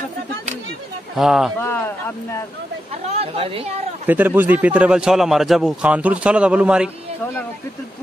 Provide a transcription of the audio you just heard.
हाँ पितर पूछ दी, पितर बल छोला मारा जब खान थोड़ी छोला था बलू मारी।